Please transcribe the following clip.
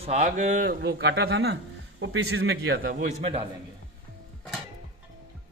साग वो काटा था ना, वो पीसेस में किया था, वो इसमें डालेंगे।